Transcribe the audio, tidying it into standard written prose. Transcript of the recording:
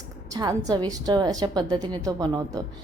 छान चविष्ट अशा पद्धतीने तो बनवतो.